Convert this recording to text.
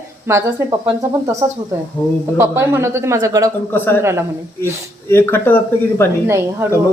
माझाच नाही, पप्पांचा पण तसाच होतोय. हो, बरोबर. पप्पाही म्हणत होते माझा गळा खूप पण कसं आहे? राहिला म्हणे. एक खट्टा जात नाही की पाणी? नाही, हळूहळू.